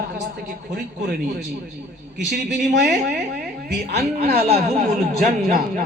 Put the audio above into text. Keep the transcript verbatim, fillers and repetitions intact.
কাছ থেকে খরিদ করে নিয়েছি। কিসের বিনিময়ে? বিআন্না লাহুমুল জান্নাহ।